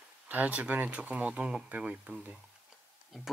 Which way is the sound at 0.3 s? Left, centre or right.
Right.